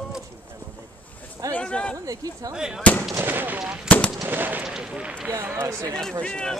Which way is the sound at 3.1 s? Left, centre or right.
Right.